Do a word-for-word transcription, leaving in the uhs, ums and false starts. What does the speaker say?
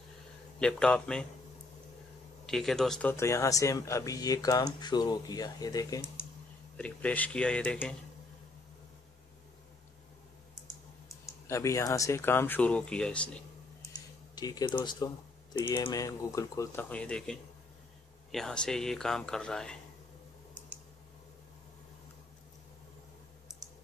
Laptop में। ठीक है दोस्तों, तो यहाँ से अभी ये काम शुरू किया, ये देखें रिफ्रेश किया, ये देखें अभी यहाँ से काम शुरू किया इसने। ठीक है दोस्तों, तो ये मैं गूगल खोलता हूँ, ये देखें यहाँ से ये काम कर रहा है।